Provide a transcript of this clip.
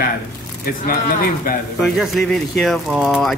Bad. It's not, nothing's bad. So you just leave it here for, I